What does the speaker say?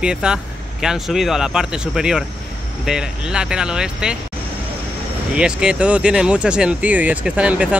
Pieza que han subido a la parte superior del lateral oeste. Y es que todo tiene mucho sentido y es que están empezando.